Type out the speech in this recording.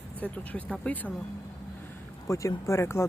Це тут щось написано. Потім перекладу.